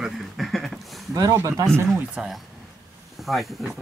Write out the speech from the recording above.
Băi, Robert, hai să nu uiți aia. Hai că trebuie să.